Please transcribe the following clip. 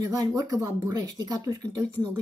Cineva, orică vă aburește, că atunci când te uiți în oglindă,